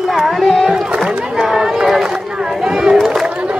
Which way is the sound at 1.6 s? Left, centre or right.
Centre.